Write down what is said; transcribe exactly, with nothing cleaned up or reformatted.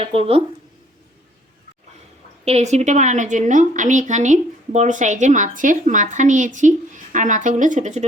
করব। এই রেসিপিটা বানানোর জন্য আমি এখানে বড় সাইজের মাছের মাথা নিয়েছি, আর মাথাগুলো ছোট ছোট।